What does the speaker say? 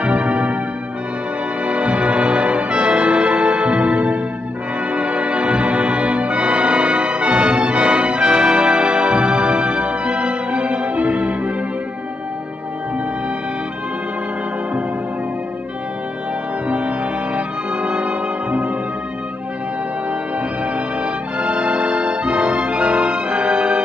(no speech)